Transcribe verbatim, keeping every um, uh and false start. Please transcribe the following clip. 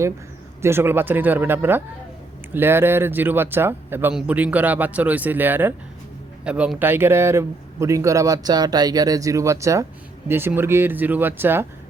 যে সকল বাচ্চা নিতে পারবেন আপনারা। লেয়ারের জিরো বাচ্চা এবং ব্রুডিং করা বাচ্চা রয়েছে লেয়ারের, এবং টাইগারের ব্রুডিং করা বাচ্চা, টাইগারের জিরো বাচ্চা, দেশি মুরগির জিরো বাচ্চা।